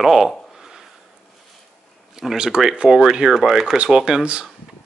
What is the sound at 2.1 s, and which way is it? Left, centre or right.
Speech, centre.